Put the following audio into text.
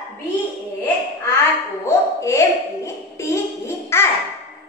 B A R O M E T E R.